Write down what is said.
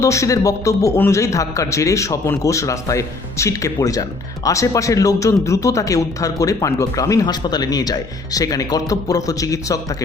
প্রত্যক্ষদর্শীদের বক্তব্য অনুযায়ী ধাক্কার জেরে স্বপন ঘোষ রাস্তায় ছিটকে পড়ে যান। আশেপাশের লোকজন দ্রুত তাকে উদ্ধার করে পান্ডুয়া গ্রামীণ হাসপাতালে নিয়ে যায়। সেখানে কর্তব্যরত চিকিৎসক তাকে